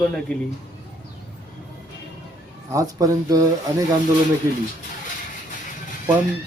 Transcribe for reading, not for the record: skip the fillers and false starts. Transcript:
केली. आजपर्यंत अनेक आंदोलनं केली, पण.